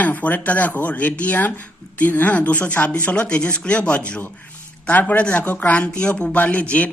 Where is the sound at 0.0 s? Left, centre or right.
Left.